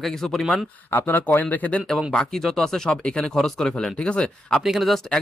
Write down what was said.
কিছু পরিমাণ আপনারা কয়েন রেখে দেন এবং বাকি যত আছে সব এখানে খরচ করে ফেলেন, ঠিক আছে? আপনি এখানে জাস্ট